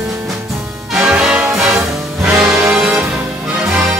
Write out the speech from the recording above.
(no speech)